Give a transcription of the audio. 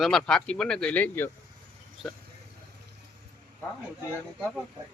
તમારે ફાકી બને કઈ લઈ ગયો.